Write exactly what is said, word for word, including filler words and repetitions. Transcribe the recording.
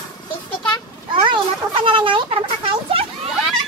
Tasty ka? Oo, oh, inutusan na lang namin para makakain siya.